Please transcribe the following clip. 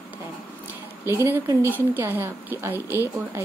है। लेकिन अगर कंडीशन क्या है आपकी, IA और